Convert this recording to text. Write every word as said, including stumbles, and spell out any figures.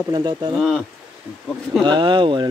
Palandaw ta. Ah. Ah, wala.